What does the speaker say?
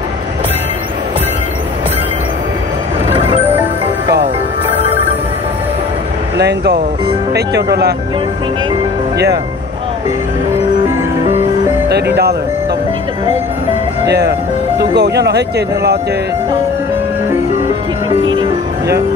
Cầu lên cầu 7 đô la. You're free game? Yeah. Oh. $30. Need the gold. Yeah. Tu go nhá nó hết trên nó lo chơi. Keep repeating. Yeah.